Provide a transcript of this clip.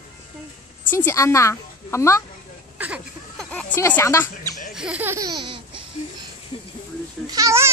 亲亲安娜，好吗？亲个响的。